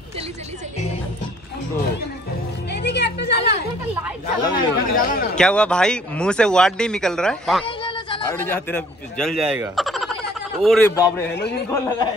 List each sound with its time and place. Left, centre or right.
2.7 s music: left
4.4 s speech: centre
4.9 s speech: left
5.4 s speech: centre
7.6 s a sound: centre
8.3 s speech: centre
11.3 s a man's voice: left
11.7 s speech: centre